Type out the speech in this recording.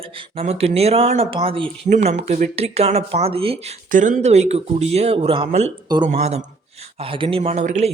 நமக்கு நேரான பாதையை, இன்னும் நமக்கு வெற்றிக்கான பாதையை திறந்து வைக்கக்கூடிய ஒரு அமல், ஒரு மாதம். ஆக கண்ணியமானவர்களே,